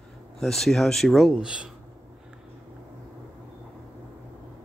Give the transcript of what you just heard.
Let's see how she rolls.